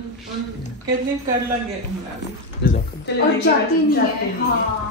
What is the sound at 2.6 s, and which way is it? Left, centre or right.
Speech, left.